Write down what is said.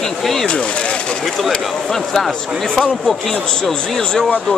Incrível! Foi muito legal. Fantástico. Me fala um pouquinho dos seus vinhos, eu adorei.